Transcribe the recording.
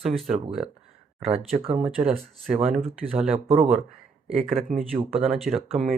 सविस्तर बघूयात. राज्य कर्मचाऱ्यास सेवानिवृत्ती झाल्याबरोबर एक रकमी जी उपदानाची रक्कम मिळते.